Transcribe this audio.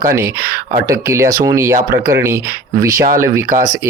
पथकाने अटक केली असून या प्रकरणी विशाल विकास.